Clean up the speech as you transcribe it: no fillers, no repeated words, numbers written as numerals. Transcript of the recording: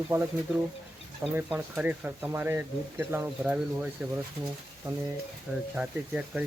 પશુપાલક મિત્રો, તમે પણ ખરેખર તમારે દૂધ કેટલાનું ભરાવેલું હોય છે વર્ષનું, તમે જાતે ચેક કરી.